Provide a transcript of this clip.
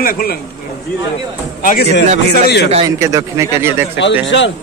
कितना भीड़ लग चुका है इनके देखने के लिए, देख सकते हैं।